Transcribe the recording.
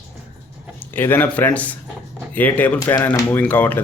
ఏదైనా ఫ్రెండ్స్, ఏ table fan అయినా moving కావట్లేదు.